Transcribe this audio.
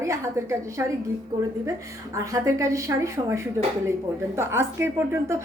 হাতের কাজের শাড়ি গিফট করে দিবেন, আর হাতের কাজের শাড়ি সময় সুযোগ পেলেই পরবেন। তো আজকের পর্যন্ত।